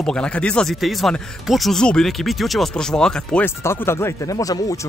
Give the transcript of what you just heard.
Bogana, kad izlazite izvan, počnu zubi neki biti, hoće vas prožvakat, pojest, tako da gledajte, ne možemo ući.